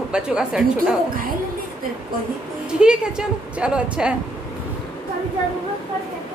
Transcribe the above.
बच्चों का शर्ट छोटा होता है। ठीक है, चलो चलो, अच्छा है।